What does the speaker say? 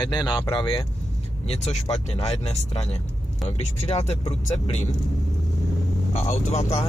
Jedné nápravě něco špatně na jedné straně. Když přidáte prudce plyn a auto vám táhne.